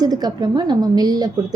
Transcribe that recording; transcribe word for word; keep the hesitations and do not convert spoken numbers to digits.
அதுக்கப்புறமா நம்ம மில்லில் கொடுத்து.